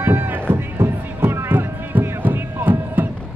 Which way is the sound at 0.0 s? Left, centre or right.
Right.